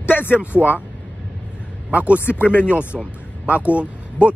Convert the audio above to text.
Deuxième fois, bakosupprimer nyonso, bako.